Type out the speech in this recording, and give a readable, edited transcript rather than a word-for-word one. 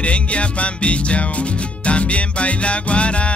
Merengue apambichao, también baila guaracha.